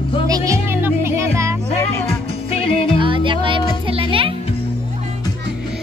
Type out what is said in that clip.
Neng·engenok neng·aba. Oh, diakai mitela ne?